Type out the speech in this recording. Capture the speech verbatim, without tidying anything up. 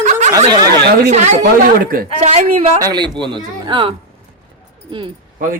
അത് കൊള്ളാം. പകുതി കൊടുക്ക്, പകുതി കൊടുക്ക്. ഷായ് മീൻ വാ. ഞങ്ങൾ ഈ പൂവെന്ന് വെച്ചിരുന്നു. ആ ഉം. പകുതി.